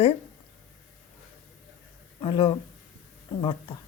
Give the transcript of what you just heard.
হলো ভর্তা।